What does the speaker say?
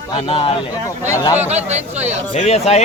ના ના હાલે. લેવીએ સાહેબ.